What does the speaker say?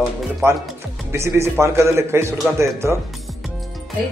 ಇದು ಬಿಸಿ ಬಿಸಿ ಪಾನಕದಲ್ಲಿ ಕೈ ಸುಟ್ಕೊಂತ ಇತ್ತು.